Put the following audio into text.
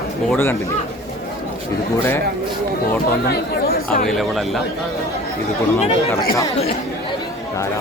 Board കണ്ടില്ലേ? ഇത് കൂടെ ഫോട്ടോ ഒന്നും അവൈലബിൾ അല്ല. ഇത് കൂടെ നമുക്ക് കടക്കാം. ധാരാളം.